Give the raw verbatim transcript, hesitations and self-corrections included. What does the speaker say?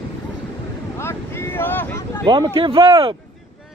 Aqui, ó. Vamos que vamos.